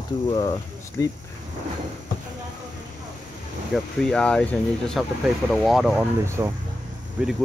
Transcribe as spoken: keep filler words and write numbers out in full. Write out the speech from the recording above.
To uh, sleep. You got three eyes and you just have to pay for the water only. So really good.